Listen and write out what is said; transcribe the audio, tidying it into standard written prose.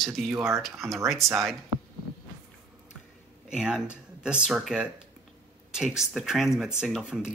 To the UART on the right side, and this circuit takes the transmit signal from the